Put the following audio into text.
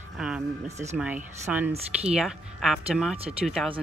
This is my son's Kia Optima. It's a 2000.